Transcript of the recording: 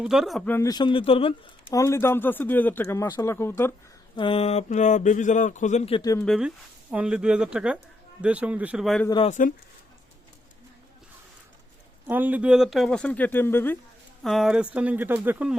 কবুতর আপনারা নিঃসন্দেহে নিতে পারবেন। অনলি দাম চাচ্ছে 2000 টাকা। মাশাআল্লাহ কবুতর। আপনারা বেবি যারা খোঁজেন KTM baby, only 2000 টাকা। দেশ এবং দেশের বাইরে যারা আছেন অনলি 2000 টাকা পাচ্ছেন কেটিএম বেবি। আর স্ট্যান্ডিং গেটআপ দেখুন।